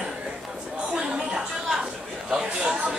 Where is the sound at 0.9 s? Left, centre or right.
Centre.